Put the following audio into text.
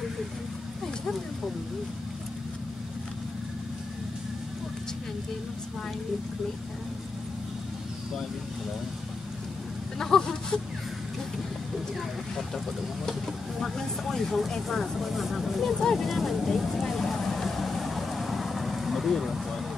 តែខ្ញុំ ធំ ពួកឆ្ងាញ់គេនោះស្វាយមានគ្នាតា ស្វាយមានឡង ណោ អត់ទៅក៏ទៅមក មកមានស្អុយផងអេមកស្អុយមក មានស្អុយពីណាមិនទេស្វាយ មករៀលស្វាយ។